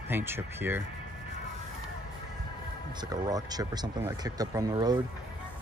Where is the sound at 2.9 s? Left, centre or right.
Centre.